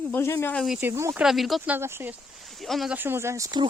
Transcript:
Bo ziemia, jak wiecie, mokra, wilgotna zawsze jest i ona zawsze może spruchać.